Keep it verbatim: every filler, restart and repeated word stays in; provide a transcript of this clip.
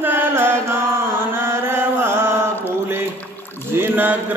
गानरवाकुले जिन।